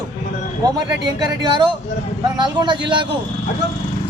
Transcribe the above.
కోమటిరెడ్డి వెంకటరెడ్డి గారు మన నల్గొండ జిల్లాకు.